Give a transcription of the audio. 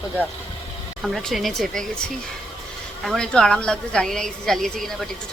সোজা। আমরা ট্রেনে চেপে গেছি, এখন একটু আরাম লাগছে, জানি না এসি চালিয়েছে কিনা, বাট একটু।